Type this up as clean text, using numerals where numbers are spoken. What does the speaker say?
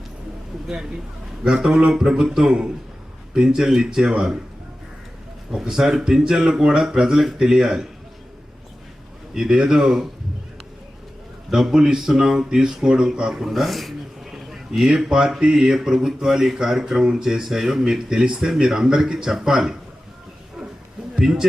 గతంలో ప్రభుత్వం పింఛన్లు ఇచ్చేవాళ్ళు. ఒకసారి పింఛన్లు కూడా ప్రజలకు తెలియాలి. ఇదేదో డబ్బులు ఇస్తున్నాం తీసుకోవడం కాకుండా ఏ పార్టీ ఏ ప్రభుత్వాలు ఈ కార్యక్రమం చేశాయో మీకు తెలిస్తే మీరు అందరికీ చెప్పాలి. పింఛన్.